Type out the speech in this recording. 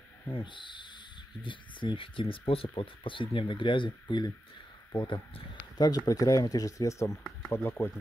Ну, единственный эффективный способ от повседневной грязи, пыли, пота. Также протираем этим же средством подлокотник.